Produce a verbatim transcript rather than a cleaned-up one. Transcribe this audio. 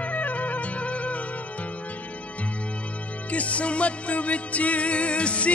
किस्मत विच।